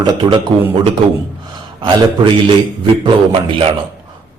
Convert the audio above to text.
തുടക്കവും ഒടുക്കവും ആലപ്പുഴയിലെ വിപ്ലവ മണ്ണിലാണ്.